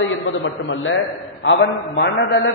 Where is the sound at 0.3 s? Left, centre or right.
Left.